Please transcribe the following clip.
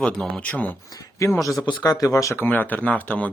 В одному. Чому? Він може запускати ваш акумулятор на автомобіль.